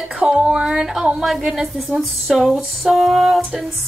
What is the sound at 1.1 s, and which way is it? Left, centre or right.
Speech, centre.